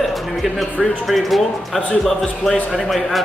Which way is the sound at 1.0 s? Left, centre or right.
Centre.